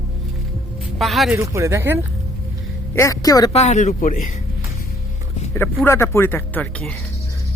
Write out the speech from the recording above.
পাহাড়ের উপরে দেখেন, একেবারে পাহাড়ের উপরে। এটা পুরাটা পরিত্যক্ত আর কি।